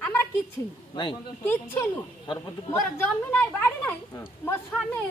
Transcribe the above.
ଆମର କିଛି ନାହିଁ, କିଛି ନୁହଁ। ମୋର ଜମି ନାହିଁ, ବାଡ଼ି ନାହିଁ। ମୋ ସ୍ୱାମୀ।